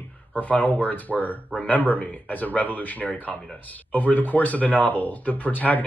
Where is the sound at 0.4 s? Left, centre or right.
Left.